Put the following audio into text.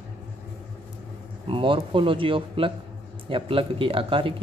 Morphology of pluck या plug की आकारिकी।